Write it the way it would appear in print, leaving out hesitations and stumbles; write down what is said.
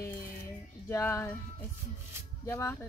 Ya va.